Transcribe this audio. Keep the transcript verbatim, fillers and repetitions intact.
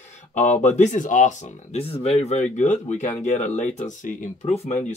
Uh, but this is awesome. This is very, very good. We can get a latency improvement. You